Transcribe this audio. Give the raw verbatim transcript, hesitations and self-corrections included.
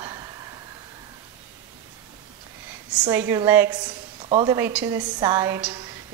Sway your legs all the way to the side.